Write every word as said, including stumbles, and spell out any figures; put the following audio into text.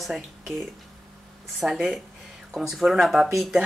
Es que sale como si fuera una papita.